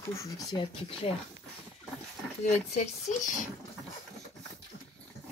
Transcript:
Vu que c'est la plus claire. Ça doit être celle-ci.